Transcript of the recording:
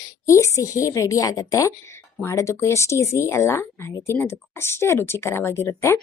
ಈ ಸಿಹಿ ರೆಡಿ ಆಗುತ್ತೆ. ಮಾಡೋದಕ್ಕೂ ಎಷ್ಟು ಈಸಿ ಅಲ್ಲ, ಹಾಗೆ ತಿನ್ನೋದಕ್ಕೂ ಅಷ್ಟೇ ರುಚಿಕರವಾಗಿರುತ್ತೆ.